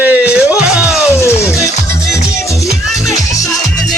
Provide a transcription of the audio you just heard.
Воу!